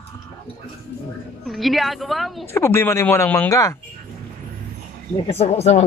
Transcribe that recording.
Ginagawa mo. Sa problema nimo ng mangga? Hindi kasuko sa.